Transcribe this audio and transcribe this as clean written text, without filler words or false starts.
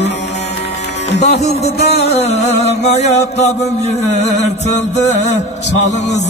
Dağıldı da ayakkabım yırtıldı. Çalınız.